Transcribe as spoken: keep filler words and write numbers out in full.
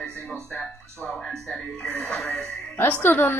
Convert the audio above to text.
Single step, slow and steady wins the race. I still don't.